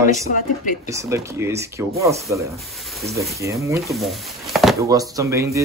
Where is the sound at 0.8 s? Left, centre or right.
Centre.